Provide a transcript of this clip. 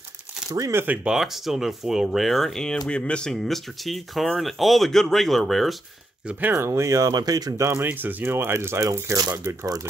3 Mythic box, still no foil rare, and we are missing Mr. T, Karn, all the good regular rares. Because apparently my patron Dominique says, you know what, I don't care about good cards.